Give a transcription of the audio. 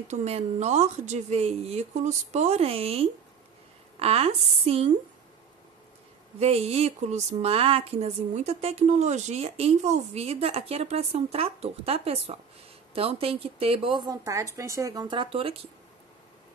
Menor de veículos, porém, há sim veículos, máquinas e muita tecnologia envolvida. Aqui era para ser um trator, tá, pessoal? Então, tem que ter boa vontade para enxergar um trator aqui.